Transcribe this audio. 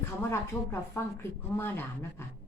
เขามารับชมรับฟังคลิปของมาดามนะคะ